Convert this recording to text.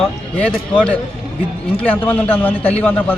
ఏది కోడ్ ఇంట్లో ఎంతమంది ఉంటే అంతమంది తల్లికి వందనం.